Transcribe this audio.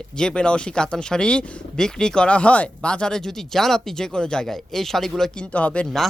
যে বেনারসি কাতান শাড়ি বিক্রি করা হয় বাজারে যদি যান আপনি যে কোনো জায়গায়, এই শাড়িগুলো কিনতে হবে, না।